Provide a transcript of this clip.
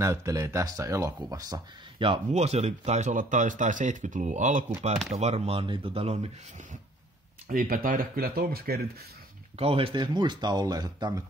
Näyttelee tässä elokuvassa. Ja vuosi oli, taisi olla tai 70-luvun alkupäästä varmaan, niin, no, niin eipä taida kyllä Tom Skerritt kauheasti edes muistaa olleensa tämmöistä.